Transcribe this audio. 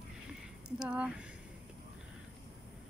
Да.